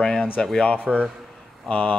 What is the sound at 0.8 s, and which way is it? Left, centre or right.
Speech, right.